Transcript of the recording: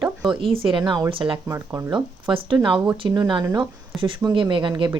ಈ ಸೀರೆನ ಅವಳು ಸೆಲೆಕ್ಟ್ ಮಾಡ್ಕೊಂಡ್ಲು. ಫಸ್ಟು ನಾವು ಚಿನ್ನು ನಾನು ಸುಷ್ಮಂಗೆ ಮೇಘನ್ಗೆ.